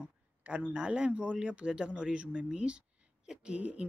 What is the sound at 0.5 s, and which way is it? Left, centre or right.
Speech, centre.